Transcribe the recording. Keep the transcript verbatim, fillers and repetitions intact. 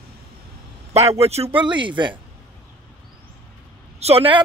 By what you believe in. So now